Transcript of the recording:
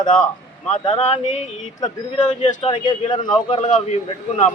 కదా, మా ధనాన్ని ఇట్లా దుర్వినియోగం చేయడానికే వీళ్ళని నౌకర్లుగా మేము పెట్టుకున్నాము.